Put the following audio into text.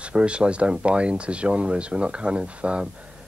Spiritualized don't buy into genres. We're not kind of